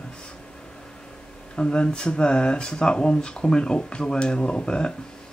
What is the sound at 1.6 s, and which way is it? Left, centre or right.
Speech, left.